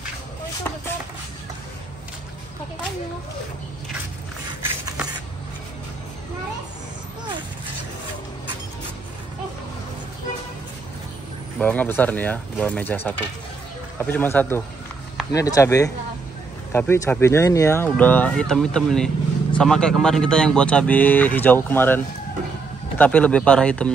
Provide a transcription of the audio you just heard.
Oh, itu besar. Pakai kayu. Bawangnya besar nih ya, bawang meja satu. Tapi cuma satu. Ini ada cabai. Tapi cabenya ini ya udah hitam-hitam ini. Sama kayak kemarin kita yang buat cabai hijau kemarin. Tapi lebih parah hitamnya.